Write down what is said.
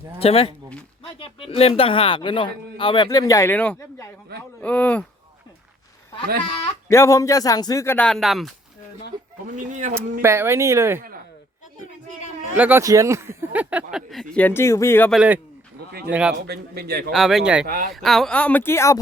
ใช่ไหม น่าจะเป็น เล่มต่างหากเลยเนาะเอาแบบเล่มใหญ่เลยเนาะ เล่มใหญ่ของเขาเลย เออ เดี๋ยวผมจะสั่งซื้อกระดานดำ ผมไม่มีนี่นะผมมี แปะไว้นี่เลย แล้วก็เขียน เขียนชื่อพี่เข้าไปเลย นะครับ แบงค์ใหญ่เขา แบงค์ใหญ่ เอาเมื่อกี้เอา